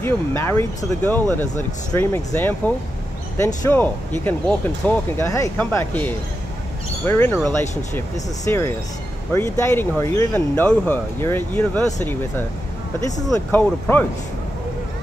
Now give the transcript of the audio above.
If you're married to the girl, that is an extreme example, then sure, you can walk and talk and go, hey, come back here. We're in a relationship. This is serious. Or you're dating her, you even know her, you're at university with her. But this is a cold approach.